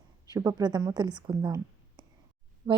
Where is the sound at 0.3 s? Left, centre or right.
Centre.